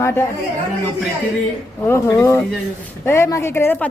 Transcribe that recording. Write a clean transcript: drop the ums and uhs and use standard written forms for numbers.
మాట. నువ్వు ప్రతిదీ ఓహో, ఏ మాకు ఇక్కడ ఏదో.